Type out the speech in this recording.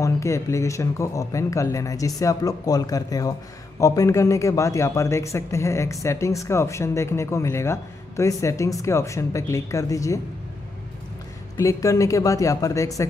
Phone के application को open कर लेना है जिससे आप लोग कॉल करते हो। ओपन करने के बाद यहाँ पर देख सकते हैं एक सेटिंग्स का ऑप्शन देखने को मिलेगा, तो इस सेटिंग्स के ऑप्शन पर क्लिक कर दीजिए। क्लिक करने के बाद यहाँ पर देख सकते